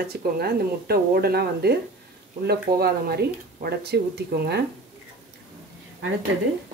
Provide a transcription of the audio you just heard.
உடச்சிக்கோங்க. இந்த முட்டை ஓடெல்லாம் வந்து உள்ளே போகாத மாதிரி உடச்சி ஊற்றிக்கோங்க. அடுத்தது.